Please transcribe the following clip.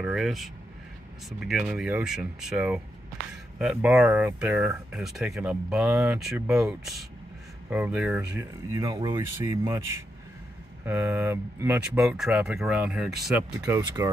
Is. It's the beginning of the ocean. So that bar up there has taken a bunch of boats over there. You don't really see much boat traffic around here except the Coast Guard.